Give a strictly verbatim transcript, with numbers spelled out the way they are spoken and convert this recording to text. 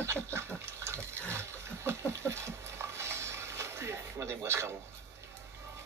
Mati bekas kamu.